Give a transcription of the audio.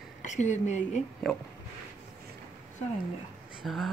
Jeg skal lidt mere i, ikke? Jo. Sådan der. Så.